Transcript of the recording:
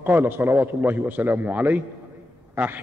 قال صلوات الله وسلامه عليه: